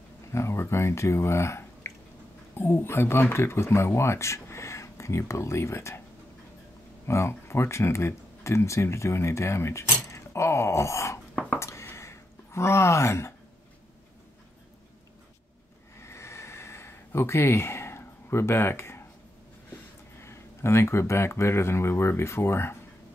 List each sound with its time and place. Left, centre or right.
0.3 s speech: left
7.1 s speech: left
10.1 s groan: left
11.6 s a sound: left
16.0 s a sound: left
19.7 s speech: left